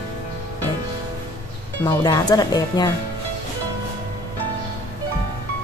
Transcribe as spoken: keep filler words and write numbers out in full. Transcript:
Đấy. Màu đá rất là đẹp nha.